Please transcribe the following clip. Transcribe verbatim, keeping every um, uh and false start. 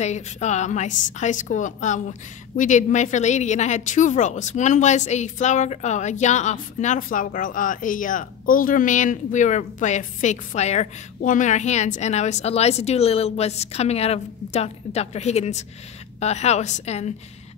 Uh, my high school, um, we did My Fair Lady, and I had two roles. One was a flower, uh, a young, uh, not a flower girl, uh, a uh, older man. We were by a fake fire, warming our hands, and I was Eliza Doolittle was coming out of doc, Doctor Higgins' uh, house, and.